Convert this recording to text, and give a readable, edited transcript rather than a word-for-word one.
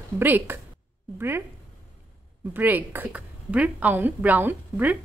Brick, br, brick, brown, brown, br.